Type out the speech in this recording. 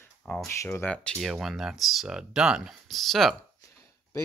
I'll show that to you when that's done. So,